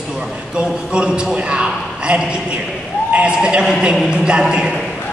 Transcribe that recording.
Store. Go to the toy aisle. I had to get there. Ask for everything when you got there.